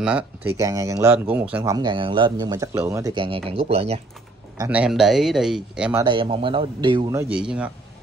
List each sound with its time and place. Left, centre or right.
0.0 s speech: centre; by 4.0 s right
4.6 s speech: centre
6.0 s speech: centre